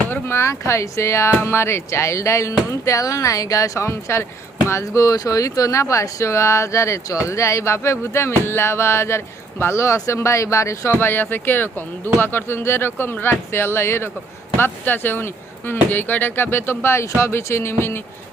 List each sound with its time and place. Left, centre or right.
0.1 s speech: left